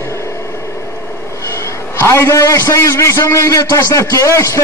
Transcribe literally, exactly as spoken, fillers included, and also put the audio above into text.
Hayda, ikkita yuz ming so'mlik deb tashlab kel, ikkita.